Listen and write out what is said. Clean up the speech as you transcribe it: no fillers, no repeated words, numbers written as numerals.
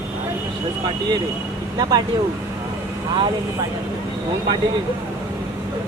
10 party है रे. कितना पार्टी हो? हाँ, लेंगे पार्टी. दोन पार्टी के.